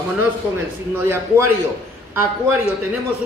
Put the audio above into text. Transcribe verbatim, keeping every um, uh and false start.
Vámonos con el signo de Acuario. Acuario, tenemos